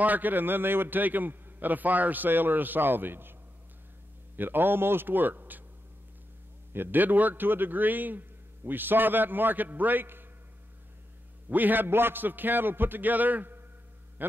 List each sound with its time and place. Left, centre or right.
0.0 s a man's voice: right
4.4 s a man's voice: right
6.7 s a man's voice: right
11.4 s a man's voice: right